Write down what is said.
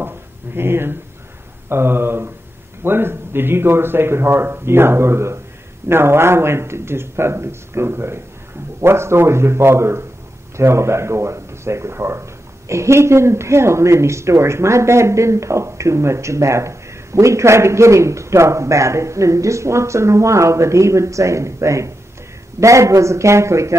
Offhand. Did you go to Sacred Heart? Did you No. go to the? No, I went to just public school. Okay. What stories did your father tell about going to Sacred Heart? He didn't tell many stories. My dad didn't talk too much about it. We tried to get him to talk about it, and just once in a while that he would say anything. Dad was a Catholic.